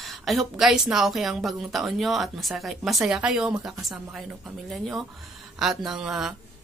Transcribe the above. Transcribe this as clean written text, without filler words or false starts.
I hope guys na okay ang bagong taon nyo at masaya kayo, magkakasama kayo ng pamilya nyo at ng